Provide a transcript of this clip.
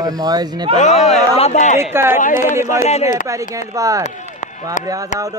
मोइज ने विकेट ले ली मोइज ने पहली गेंद पर। वहाब रियाज आउट।